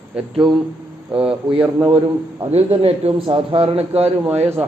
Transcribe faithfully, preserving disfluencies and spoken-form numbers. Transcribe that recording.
ഏറ്റവും ഉയർന്നവരും അതിൽ തന്നെ ഏറ്റവും സാധാരണക്കാരുമായ.